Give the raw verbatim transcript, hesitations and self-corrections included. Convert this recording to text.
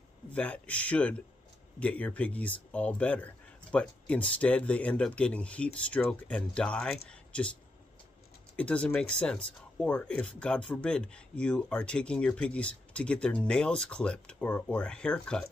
That should get your piggies all better. But instead they end up getting heat stroke and die. Just, it doesn't make sense. Or if, God forbid, you are taking your piggies to get their nails clipped or, or a haircut.